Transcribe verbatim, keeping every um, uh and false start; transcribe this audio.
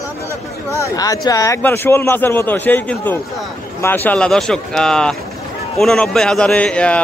আচ্ছা, একবার শোল মাছের মতো সেই কিন্তু মাশাআল্লাহ। দর্শক, উননব্বই হাজারে।